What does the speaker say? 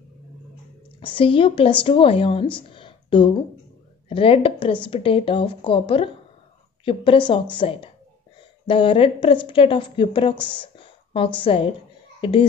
Cu plus 2 ions to red precipitate of copper cuprous oxide. The red precipitate of cuprous oxide, it is